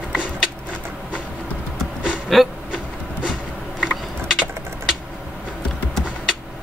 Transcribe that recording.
Oh.